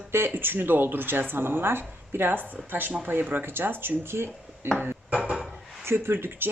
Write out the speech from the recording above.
Dörtte üçünü dolduracağız hanımlar. Biraz taşma payı bırakacağız. Çünkü köpürdükçe.